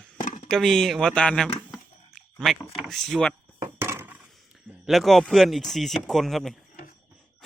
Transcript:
ก็มีหัวตาลครับ แม็กชวด แล้วก็เพื่อนอีก40คนครับนี่